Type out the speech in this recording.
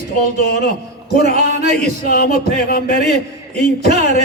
Olduğunu, Kur'an'ı, İslam'ı, peygamberi inkar.